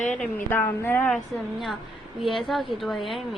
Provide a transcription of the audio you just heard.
요엘입니다. 오늘의 말씀은요. 위에서 기도해요입니다.